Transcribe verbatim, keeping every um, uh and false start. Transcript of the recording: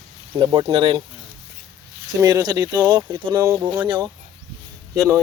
Inabort na rin. Kasi meron siya dito oh. Ito na ang bunga niya oh. Yan oh.